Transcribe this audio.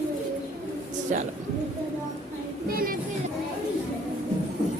ચાલો.